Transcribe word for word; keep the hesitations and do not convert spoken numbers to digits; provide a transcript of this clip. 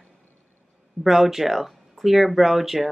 Brow Gel. Clear Brow Gel.